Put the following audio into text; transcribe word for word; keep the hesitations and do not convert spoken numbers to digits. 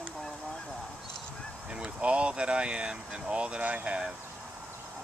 Symbol of our vows. And with all that I am and all that I have,